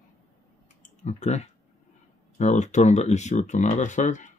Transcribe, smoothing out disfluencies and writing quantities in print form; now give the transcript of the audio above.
Okay, I will turn the ECU to another side.